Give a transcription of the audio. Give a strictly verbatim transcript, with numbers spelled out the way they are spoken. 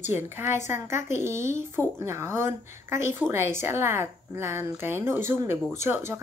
Triển khai sang các cái ý phụ nhỏ hơn. Các ý phụ này sẽ là là cái nội dung để bổ trợ cho.